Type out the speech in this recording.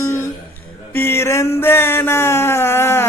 பிறந்த.